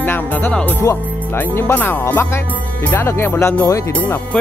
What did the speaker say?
Nam là rất là ưa chuộng. Đấy, nhưng bác nào ở Bắc ấy thì đã được nghe một lần rồi thì đúng là phê.